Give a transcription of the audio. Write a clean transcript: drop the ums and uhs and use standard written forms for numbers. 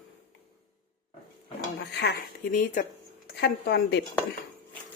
เอาละค่ะ ทีนี้จะขั้นตอนเด็ด